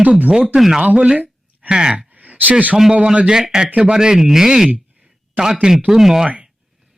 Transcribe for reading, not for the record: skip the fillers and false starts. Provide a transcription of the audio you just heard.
কিন্তু ভোট না হলে, হ্যাঁ, সে সম্ভাবনা যে একেবারে নেই তা কিন্তু নয়।